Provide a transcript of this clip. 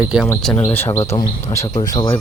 সবাইকে আমার চ্যানেলে স্বাগতম। আশা করি সবাই।